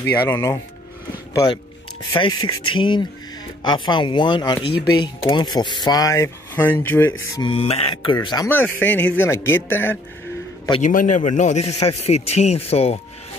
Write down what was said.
I don't know. But size 16, I found one on eBay going for 500 smackers. I'm not saying he's gonna get that, but you might never know. This is size 15, so.